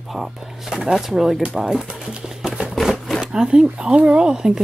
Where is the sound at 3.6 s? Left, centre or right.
Right.